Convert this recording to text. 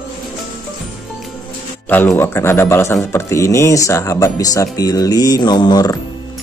Lalu akan ada balasan seperti ini. Sahabat bisa pilih nomor.